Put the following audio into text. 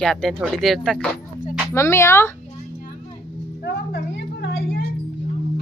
आते हैं थोड़ी देर तक। मम्मी आओ।